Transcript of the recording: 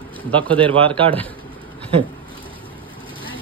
दखो देर बाहर काट।